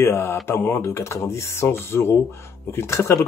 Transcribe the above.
À pas moins de 90-100 euros. Donc une très très bonne.